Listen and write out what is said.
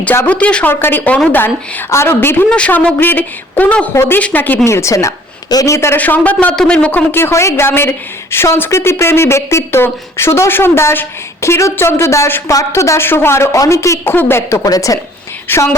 যাবতীয় সরকারি অনুদান আরও বিভিন্ন সামগ্রীর কোনো হদিশ নাকি মিলছে না। এ নিয়ে তারা সংবাদ মাধ্যমের মুখোমুখি হয়ে গ্রামের সংস্কৃতি প্রেমী ব্যক্তিত্ব সুদর্শন দাস, ক্ষীরোদচন্দ্র দাস, পার্থ দাস সহ আরো অনেকেই ক্ষোভ ব্যক্ত করেছেন। সংবাদ।